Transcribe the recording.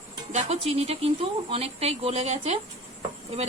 দেখো চিনিটা কিন্তু অনেকটাই গলে গেছে। এবার